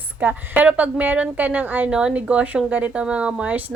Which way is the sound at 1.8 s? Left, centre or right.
Centre.